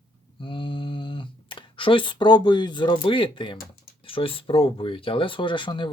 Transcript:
Щось спробують зробити. Щось спробують, але схоже, що не.